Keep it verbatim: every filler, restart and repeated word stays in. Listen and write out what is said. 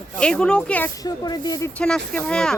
এগুলো কি একশো করে দিয়ে দিচ্ছেন আজকে ভাইয়া?